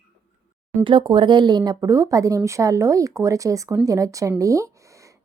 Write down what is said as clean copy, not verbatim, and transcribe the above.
ఇంట్లో కూరగాయలు లేనప్పుడు 10 నిమిషాల్లో ఈ కూర చేసుకుని తినొచ్చండి.